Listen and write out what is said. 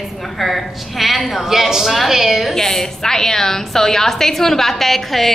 On her channel. Yes, she is. Yes, I am. So y'all stay tuned about that because